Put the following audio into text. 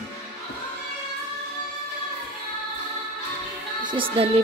This is the